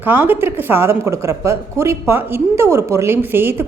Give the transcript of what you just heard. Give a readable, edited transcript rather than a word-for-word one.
காகத்திற்கு சாதம் கொடுக்குறப்ப குறிப்பாக இந்த ஒரு பொருளையும் சேர்த்து